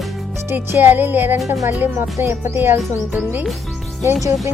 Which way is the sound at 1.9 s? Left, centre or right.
Right.